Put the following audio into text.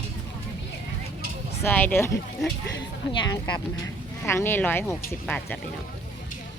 ซอยเดิม ย่างกลับมา ทางนี้160 บาทจ้ะพี่น้อง